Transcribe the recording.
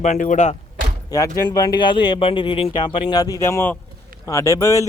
బండి కూడా యాక్సిడెంట్ బండి కాదు, ఏ బండి రీడింగ్ ట్యాంపరింగ్ కాదు. ఇదేమో 70,000.